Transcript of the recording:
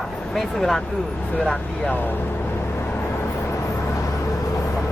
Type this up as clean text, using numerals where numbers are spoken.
ไม่ซื้อร้านอื่น ซื้อร้านเดียว